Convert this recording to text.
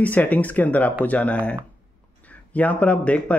Settings के अंदर आपको जाना है। यहाँ पर आप देख पा